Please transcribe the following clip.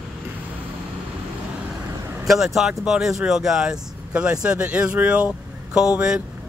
Because I talked about Israel, guys. Because I said that Israel, COVID,